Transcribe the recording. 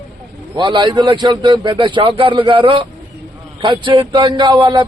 వాళ్ళు 5 లక్షలతో పెద్ద షావుకారులు గారు. ఖచ్చితంగా వాళ్ళ.